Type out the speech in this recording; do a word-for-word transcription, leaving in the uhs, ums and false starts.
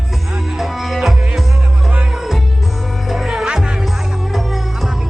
ให้มาเป็นไรครับเอามาเป็น